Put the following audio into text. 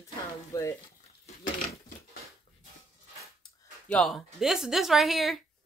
Time, but yeah. Y'all, this right here.